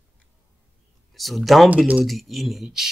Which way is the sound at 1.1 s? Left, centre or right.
Centre.